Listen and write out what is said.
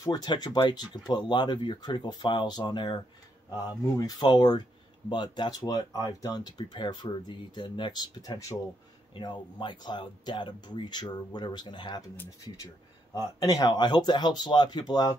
4 terabytes, you can put a lot of your critical files on there moving forward. But that's what I've done to prepare for the next potential, you know, MyCloud data breach or whatever's going to happen in the future. Anyhow, I hope that helps a lot of people out.